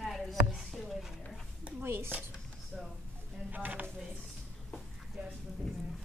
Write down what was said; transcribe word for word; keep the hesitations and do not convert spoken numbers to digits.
Matter that is still in there. Waste. So, and bodily waste. Gas within there.